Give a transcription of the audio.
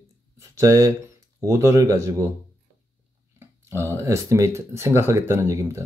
숫자의 order를 가지고 estimate 생각하겠다는 얘기입니다.